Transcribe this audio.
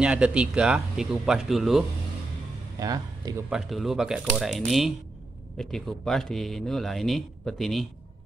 Ada tiga, dikupas dulu ya, dikupas dulu pakai korek ini, terus dikupas di ini lah, ini seperti ini.